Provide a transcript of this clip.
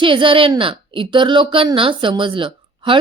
शेजाऱ्यांना, इतर लोकांना समजलं.